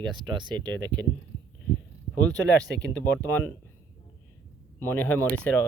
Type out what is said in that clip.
গাছটা আছে, এটা দেখেন ফুল চলে আসছে, কিন্তু বর্তমান মনে হয় মরিচের।